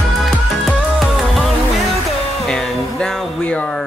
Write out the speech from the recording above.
And now we are